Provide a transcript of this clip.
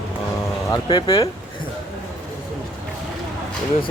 আর পেঁপে?